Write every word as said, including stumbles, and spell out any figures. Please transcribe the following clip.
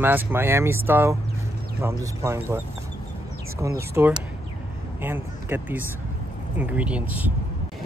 Mask Miami style. No, I'm just playing, but let's go in the store and get these ingredients.